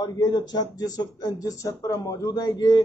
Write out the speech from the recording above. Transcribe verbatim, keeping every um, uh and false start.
और ये जो छत जिस जिस छत पर हम मौजूद हैं, ये।